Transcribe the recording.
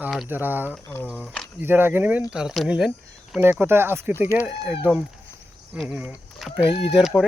আর যারা ঈদের আগে নেবেন তারা তো নিলেন, মানে এক কথায় আজকে থেকে একদম আপনি ঈদের পরে।